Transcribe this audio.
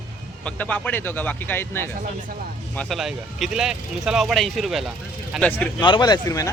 फक्त पापड येतो का? बाकी काय येत नाही का? मसाला आहे का? कितीला आहे मसाला पापड? 80 रुपयाला. आणि ice cream, normal ice cream आहे ना?